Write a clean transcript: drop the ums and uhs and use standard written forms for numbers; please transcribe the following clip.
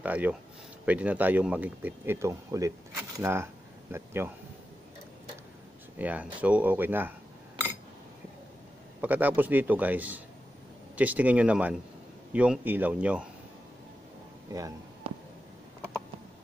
Tayo. Pwede na tayong maghigpit ito ulit na nut nyo. Ayan. So, okay na. Pagkatapos dito guys, testingin nyo naman yung ilaw nyo. Ayan.